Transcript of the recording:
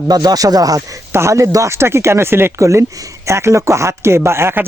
বা 10,000 হাত, তাহলে 10টাকে কেন সিলেক্ট করলেন? 1 লক্ষ হাতকে বা 1000।